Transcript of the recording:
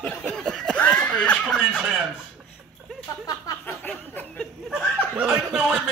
Lëtzebuergesch Police hands. I know it.